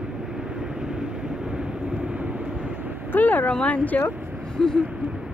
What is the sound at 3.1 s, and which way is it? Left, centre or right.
Vehicle, left.